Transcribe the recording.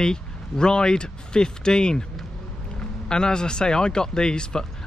Ride 15. And as I say, I got these for